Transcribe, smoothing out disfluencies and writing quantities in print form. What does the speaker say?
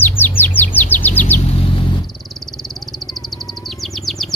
(no speech)